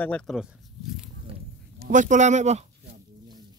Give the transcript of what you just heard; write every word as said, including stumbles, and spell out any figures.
Lek terus. Wes boleh amek po.